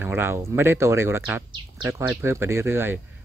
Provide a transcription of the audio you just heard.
ของเราไม่ได้โตเร็วแล้วครับ ค่อยๆ เพิ่มไปเรื่อยๆ